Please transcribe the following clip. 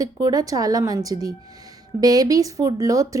కూడా చాలా మంచిది. బేబీస్ ఫుడ్లో.